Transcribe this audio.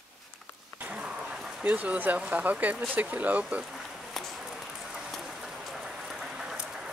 Niels wilde zelf graag ook even een stukje lopen.